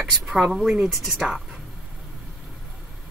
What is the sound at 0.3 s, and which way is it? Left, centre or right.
Speech, centre.